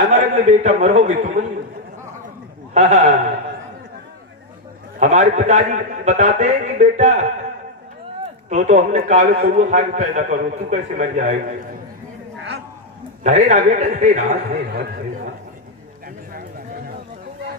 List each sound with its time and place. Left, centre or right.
0.1 s a man's voice: right
2.7 s a man's voice: right
4.9 s a man's voice: right
8.5 s a man's voice: right
13.2 s a man's voice: right
14.6 s speech: right